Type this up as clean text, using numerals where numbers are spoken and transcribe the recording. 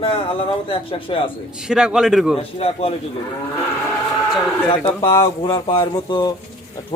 না, আল্লাহর রহমতে 100 100 আছে। সেরা কোয়ালিটির গরু। সেরা কোয়ালিটি গরু। একটা পা ঘোড়ার পায়ের মতো।